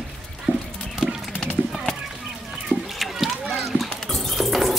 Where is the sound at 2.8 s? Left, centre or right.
Centre.